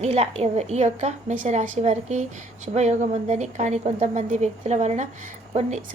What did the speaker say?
ఇలా ఈ యొక్క మేషరాశి వారికి శుభయోగం ఉందని, కానీ కొంతమంది వ్యక్తుల వలన కొన్ని.